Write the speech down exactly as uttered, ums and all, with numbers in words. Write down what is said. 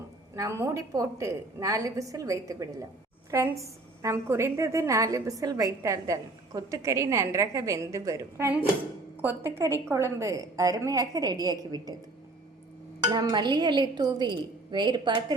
நாம் மூடி போட்டு நாலு விசில் வைத்து விடலாம். ஃப்ரெண்ட்ஸ், நாம் குறைந்தது நாலு விசில் வைத்தால்தான் கொத்துக்கறி நன்றாக வெந்து வரும். ஃப்ரெண்ட்ஸ், கொத்துக்கறி குழம்பு அருமையாக ரெடியாகிவிட்டது. நாம் மல்லி இலை தூவி வேறு பாத்திரம்.